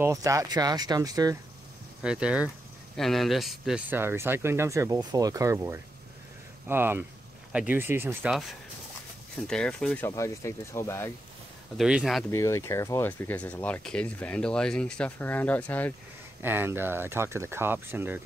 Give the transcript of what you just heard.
Both that trash dumpster right there and then this recycling dumpster are both full of cardboard. I do see some stuff, some Theraflu, so I'll probably just take this whole bag. The reason I have to be really careful is because there's a lot of kids vandalizing stuff around outside, and I talked to the cops and they're